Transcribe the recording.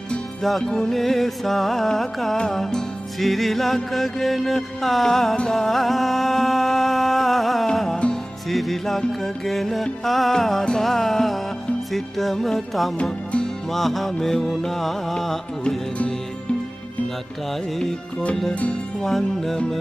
දකුණේ සාකා සිරිලකගෙන ආදා, සිරිලකගෙන ආදා සිතම තම මහමෙවුනා උයනේ නටයි කොළ වන්නම.